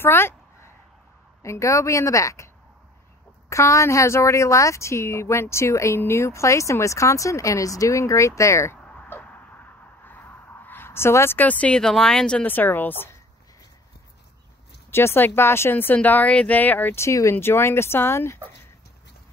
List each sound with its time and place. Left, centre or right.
0.0 s speech: left
1.4 s speech: left
10.0 s a sound: left
11.3 s speech: left
12.4 s speech: left
14.9 s speech: left
16.9 s speech: left